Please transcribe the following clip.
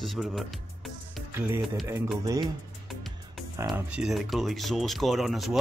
There's a bit of a glare at that angle there. She's had a little exhaust guard on as well.